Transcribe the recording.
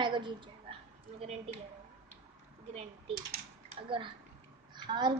आएगा जीत जाएगा, मैं गारंटी कह रहा हूँ, गारंटी। अगर हार।